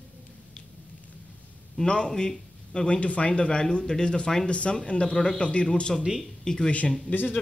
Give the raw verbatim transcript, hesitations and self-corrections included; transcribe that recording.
Now we are going to find the value, that is the find the sum and the product of the roots of the equation. This is the